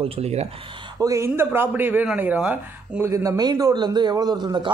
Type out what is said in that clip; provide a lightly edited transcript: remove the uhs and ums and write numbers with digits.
சொல்லிக்கிறேன். ஓகே, இந்த ப்ராப்பர்ட்டி வேணும்னு நினைக்கிறவங்க உங்களுக்கு இந்த மெயின் ரோட்லேருந்து எவ்வளோ தூரத்தில் இந்த